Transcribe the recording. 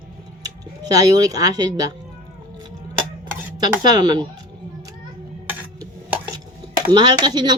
Sa uric acid ba? Tagsa naman. Mahal kasi ng